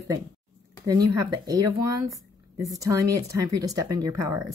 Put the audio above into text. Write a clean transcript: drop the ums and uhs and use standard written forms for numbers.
Thing. Then you have the Eight of Wands. This is telling me it's time for you to step into your power.